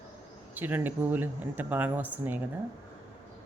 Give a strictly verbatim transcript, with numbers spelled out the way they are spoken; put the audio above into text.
చూడండి పువ్వులు ఎంత బాగా వస్తున్నాయి కదా.